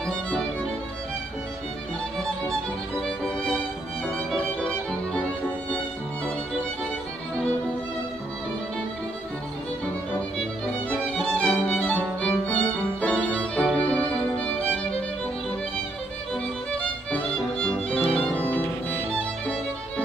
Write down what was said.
(no speech)